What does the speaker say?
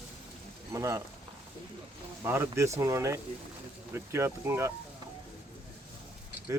మన భారతదేశంలోనే ప్రఖ్యాతంగా.